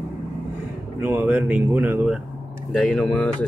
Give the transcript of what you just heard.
No va a haber ninguna duda. De ahí nomás.